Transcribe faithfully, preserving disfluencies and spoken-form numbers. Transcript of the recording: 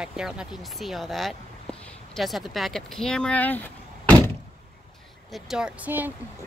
Back there, I don't know if you can see all that. It does have the backup camera, the dark tint.